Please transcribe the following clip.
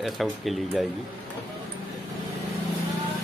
ऐसा उठ के ली जाएगी।